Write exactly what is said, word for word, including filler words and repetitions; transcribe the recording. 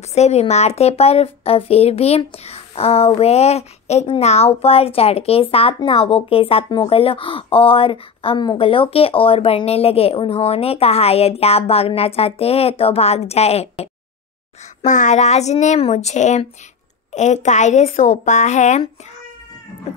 से बीमार थे, पर फिर भी वे एक नाव पर चढ़ के सात नावों के साथ मुगल और मुगलों के ओर बढ़ने लगे। उन्होंने कहा, यदि आप भागना चाहते हैं तो भाग जाए। महाराज ने मुझे एक कार्य सौंपा है।